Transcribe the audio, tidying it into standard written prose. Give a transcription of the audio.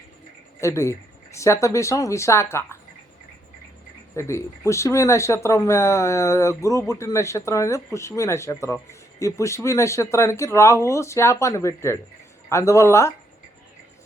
ఏంటి శతభిషం విశాఖ. ఏంటి పుష్యమి నక్షత్రం, గురువు పుట్టిన నక్షత్రం అనేది పుష్యమి నక్షత్రం. ఈ పుష్యమి నక్షత్రానికి రాహు శాపాన్ని పెట్టాడు. అందువల్ల.